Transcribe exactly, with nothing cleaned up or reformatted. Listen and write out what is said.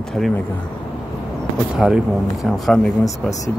Тари мегӯянд, бо таъриф мо мекунам, хай, мегӯям спасибо.